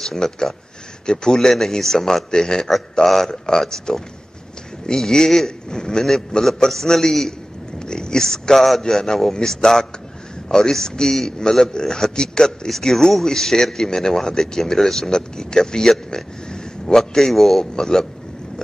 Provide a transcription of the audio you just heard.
सुन्नत का कि फूले नहीं समाते हैं अत्तार आज तो। ये मैंने मतलब पर्सनली इसका जो है ना वो मिसदाक और इसकी मतलब हकीकत, इसकी रूह इस शेर की मैंने वहाँ देखी है अमीर सुन्नत की कैफियत में। वाकई वो मतलब।